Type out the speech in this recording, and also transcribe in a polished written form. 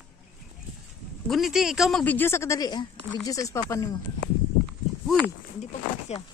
Guniti, ikaw mag-video sa kadali ah. Video sa papa nimo. Uy, hindi pagpat siya.